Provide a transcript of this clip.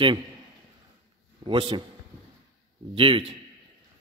7, 8, 9.